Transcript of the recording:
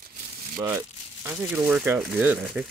But I think it'll work out good. I think